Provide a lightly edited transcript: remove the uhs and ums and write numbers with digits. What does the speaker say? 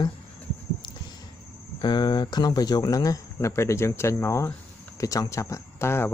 ក្នុងប្រយោគហ្នឹងនៅពេលដែលយើងចេញមកគេចង់ចាប់តើ។